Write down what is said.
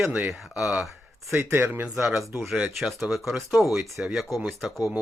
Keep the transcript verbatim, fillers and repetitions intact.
А цей термін зараз дуже часто використовується в якомусь такому.